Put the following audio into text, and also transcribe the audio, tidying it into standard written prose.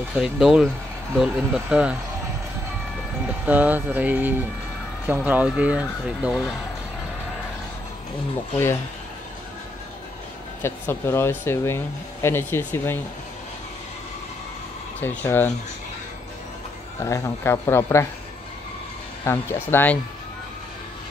សេរី Dual inverter សេរីចុងក្រោយគេសេរី Dual មុខវា70% saving energy saving ច្រើនតែក្នុងការប្រើប្រាស់តាមជាក់ស្ដែង។